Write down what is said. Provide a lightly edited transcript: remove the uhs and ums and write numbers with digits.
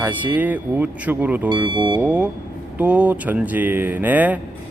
다시 우측으로 돌고 또 전진에.